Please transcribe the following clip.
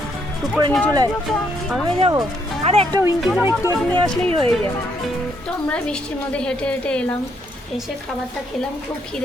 টুক করে নিয়ে চলে আয়। আমি যাবো। আরে একটা উইঙ্কিসের কেক নিয়ে আসলেই হয়ে যাবে। তো আমরা বৃষ্টির মধ্যে হেঁটে হেঁটে এলাম, এসে খাবারটা খেলাম, খুব খিদে।